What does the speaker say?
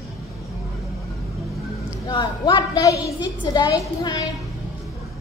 Rồi, what day is it today? Thứ hai.